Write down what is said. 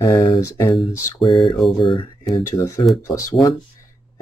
as n squared over n to the third plus 1.